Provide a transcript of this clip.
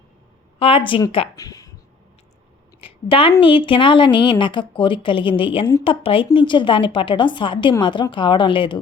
ఆ జింక. దాన్ని తినాలని నక్క కోరిక కలిగింది. ఎంత ప్రయత్నించి దాన్ని పట్టడం సాధ్యం మాత్రం కావడం లేదు.